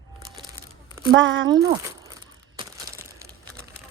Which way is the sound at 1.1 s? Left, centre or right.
Right.